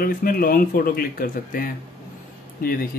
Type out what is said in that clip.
इसमें long photo click कर सकते हैं। ये देखिए।